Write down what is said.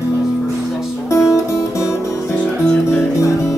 (no speech)